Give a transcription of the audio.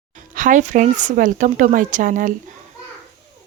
Hi friends, welcome to my channel.